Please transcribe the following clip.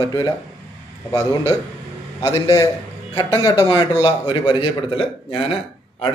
പറ്റില്ല. അപ്പോൾ അതുകൊണ്ട് അതിന്റെ ഘട്ടം ഘട്ടമായിട്ടുള്ള ഒരു പരിചയപ്പെടുത്തൽ ഞാൻ.